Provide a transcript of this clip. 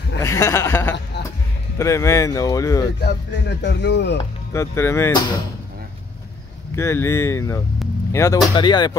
Tremendo, boludo. Está pleno estornudo. Está tremendo. Qué lindo. ¿Y no te gustaría después?